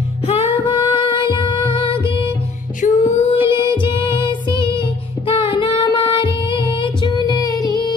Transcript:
हवा लागे शूल जैसी, ताना मारे चुनरी।